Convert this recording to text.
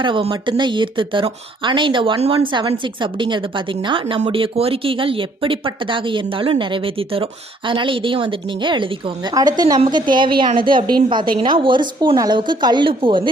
மட்டும்தான் ஈர்த்து தரும். ஆனால் இந்த 1176 அப்படிங்கிறது பார்த்தீங்கன்னா நம்முடைய கோரிக்கைகள் எப்படிப்பட்டதாக இருந்தாலும் நிறைவேற்றி தரும். அதனால் இதையும் வந்துட்டு நீங்கள் எழுதிக்கோங்க. அடுத்து நமக்கு தேவையானது அப்படின்னு பார்த்தீங்கன்னா ஒரு ஸ்பூன் அளவுக்கு கல்லுப்பு வந்து.